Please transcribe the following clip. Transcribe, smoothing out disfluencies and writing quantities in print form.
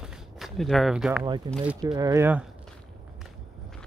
So there I've got like a nature area.